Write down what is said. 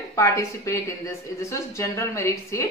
Participate in this. This is general merit seat.